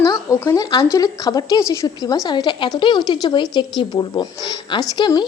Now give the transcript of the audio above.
না, ওখানের আঞ্চলিক খাবারটাই হচ্ছে শুটকি মাছ, আর এটা এতটাই ঐতিহ্যবাহী যে কি বলবো। আজকে আমি